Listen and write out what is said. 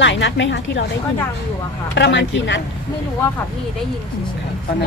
หลายนัดไหมคะที่เราได้ยิน ก็ดังอยู่อะค่ะ ประมาณกี่นัด ไม่รู้อะค่ะพี่ได้ยินเฉยๆ ตอนนั้น